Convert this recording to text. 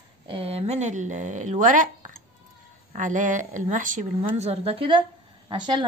من الورق على المحشي بالمنظر ده كده عشان.